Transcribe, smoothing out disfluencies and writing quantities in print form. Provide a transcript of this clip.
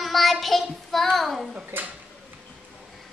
My pink phone. Okay.